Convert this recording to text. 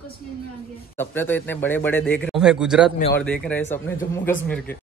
कश्मीर में आ गया। सपने तो इतने बड़े बड़े देख रहे हूँ मैं गुजरात में, और देख रहे हैं सपने जम्मू कश्मीर के।